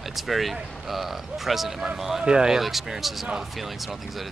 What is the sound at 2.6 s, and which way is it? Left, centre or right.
Speech, centre.